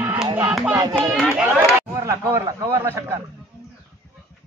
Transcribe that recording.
कवरला कवरला कवरला षटकार.